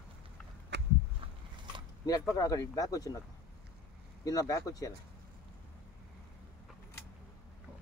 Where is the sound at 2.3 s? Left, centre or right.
Left.